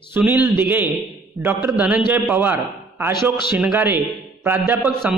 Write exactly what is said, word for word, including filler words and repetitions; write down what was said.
Sunil Dighe, doctor Dhananjay Pawar, Ashok Shingare, प्राध्यापक.